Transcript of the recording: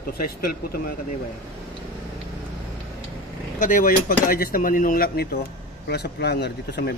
Ito size 12 po ito mga ka-DIY. Ka-DIY, yung pag-adjust naman nung lock nito pala sa plunger dito sa may